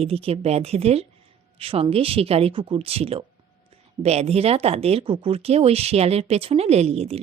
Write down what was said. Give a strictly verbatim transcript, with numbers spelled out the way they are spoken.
এদিকে ব্যাধেদের সঙ্গে শিকারি কুকুর ছিল। ব্যাধেরা তাদের কুকুরকে ওই শেয়ালের পেছনে লেলিয়ে দিল।